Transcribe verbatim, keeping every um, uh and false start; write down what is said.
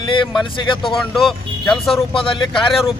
ಮನಸ್ಸಿಗೆ ತಗೊಂಡು ಕೆಲಸ ರೂಪದಲ್ಲಿ, ಕಾರ್ಯರೂಪ.